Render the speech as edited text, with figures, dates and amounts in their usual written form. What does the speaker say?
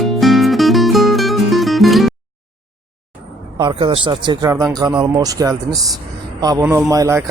Arkadaşlar tekrardan kanalıma hoş geldiniz. Abone olmayı, like